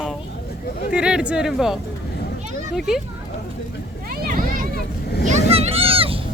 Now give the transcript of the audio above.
തിരയടിച്ച് വരുമ്പോ നോക്കി.